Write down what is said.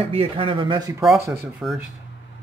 Might be a kind of a messy process at first.